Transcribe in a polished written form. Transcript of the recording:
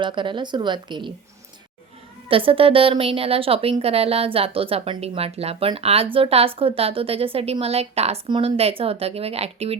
करायला सुरुवात केली. तसं तर दर महिन्याला शॉपिंग करायला जातोच आपण डीमार्टला, पण आज जो टास्क होता तो त्याच्यासाठी मला एक टास्क म्हणून द्यायचा होता किंवा एक ॲक्टिव्हिटी.